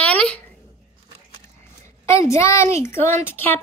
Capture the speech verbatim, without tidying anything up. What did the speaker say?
And then we go into Cap.